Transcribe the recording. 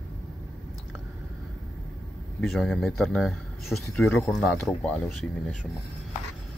Bisogna sostituirlo con un altro uguale o simile, insomma.